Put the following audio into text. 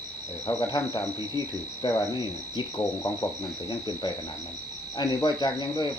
เขาก็ทำตามพิธีถืก แต่ว่านี่จิตโกงของพวกนั้นก็ยังเป็นไปขนาดนั้น อันนี้บ่จักหยังเลย